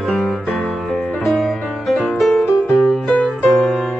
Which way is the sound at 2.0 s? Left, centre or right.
Centre.